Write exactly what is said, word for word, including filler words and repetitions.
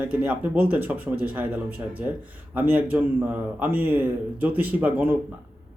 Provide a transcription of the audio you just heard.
নিয়ে আপনি বলতেন সবসময় যে শাহেদ আলম সাহেব, যে আমি একজন, আমি জ্যোতিষী বা গণক না।